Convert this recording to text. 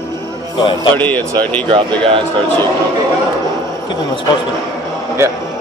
Go ahead. 38 out, he grabbed the guy and started shaking him. Keep him in sportsman. Yeah.